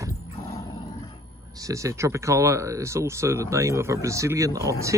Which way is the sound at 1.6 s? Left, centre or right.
Centre.